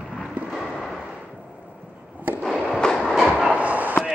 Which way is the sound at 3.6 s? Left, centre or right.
Right.